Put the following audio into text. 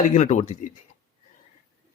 కలిగినటువంటిది ఇది.